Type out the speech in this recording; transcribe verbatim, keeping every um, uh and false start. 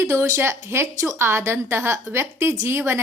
ದೋಷ ಹೆಚ್ಚು ಆದಂತಹ ವ್ಯಕ್ತಿ ಜೀವನ.